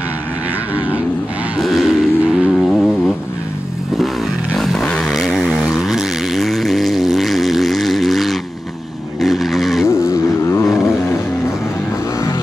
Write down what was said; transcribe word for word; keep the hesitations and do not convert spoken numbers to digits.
(no speech)